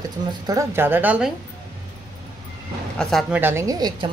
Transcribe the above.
चम्मच से थोड़ा ज़्यादा डाल रही हूँ। और साथ में डालेंगे 1 चम्मच।